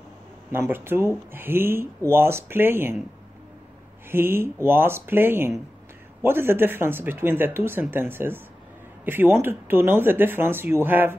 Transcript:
Number two, he was playing. He was playing. What is the difference between the two sentences? If you wanted to know the difference, you have